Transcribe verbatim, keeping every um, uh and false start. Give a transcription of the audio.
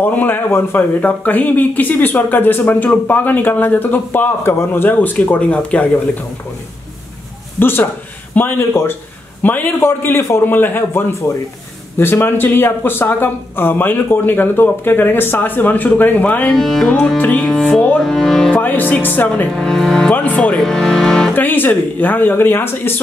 Formula है one five eight. आप कहीं भी किसी भी स्वर का, जैसे मान चलो पा का निकालना चाहते हो तो पा आपका वन हो जाएगा, उसके अकॉर्डिंग आपके आगे वाले काउंट होंगे। दूसरा minor chords, minor chord के लिए फॉर्मूला है one four eight. जैसे मान चलिए आपको सा का माइनर कॉर्ड निकालना तो आप क्या करेंगे, सा से वन शुरू करेंगे, one two three four five six seven eight, one four eight. कहीं से भी यहाँ, अगर यहाँ से इस